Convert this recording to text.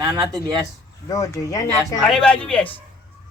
ના ના, તું બેસ. જો જોઈએ ને. બેસ. મારી બાજુ બેસ.